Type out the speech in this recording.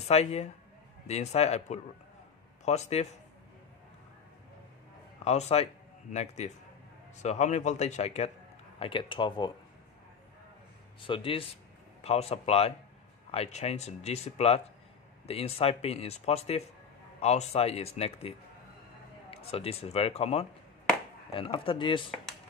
Inside here, the inside I put positive, outside negative. So how many voltage I get? I get 12 volt. So this power supply, I change the DC plug. The inside pin is positive, outside is negative. So this is very common. And after this,